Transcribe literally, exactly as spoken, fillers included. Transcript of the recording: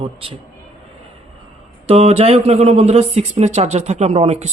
হচ্ছে। তো যাই হোক না কেন বন্ধুরা, সিক্স পিনের চার্জার থাকলে আমরা অনেক কিছু।